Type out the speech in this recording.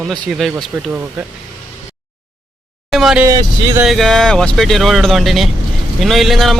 ಒಂದು ಸೀದಾ ಈಗ ಹೊಸಪೇಟೆ ಹೋಗ್ಬೇಕು. ಮಾಡಿ ಸೀದಾ ಈಗ ಹೊಸಪೇಟೆ ರೋಡ್ ಹಿಡ್ದು ಹೊಂಟೀನಿ. ಇನ್ನು ಇಲ್ಲಿಂದ ನಮ್ಗೆ.